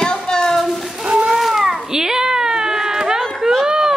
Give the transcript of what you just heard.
Yeah, how cool!